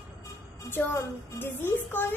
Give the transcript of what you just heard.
Germ, disease causing.